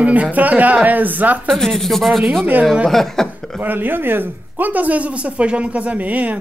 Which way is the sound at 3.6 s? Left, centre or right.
Right.